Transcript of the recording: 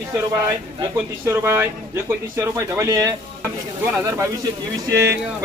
2900 रुपये, 2900 रुपये, 2900 रुपये, डबल आहे. 2000, 2200, 2300.